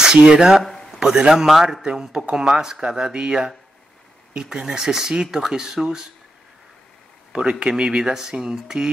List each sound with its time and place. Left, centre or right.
0.0 s a man's voice: centre
1.9 s speech: centre
7.3 s speech: centre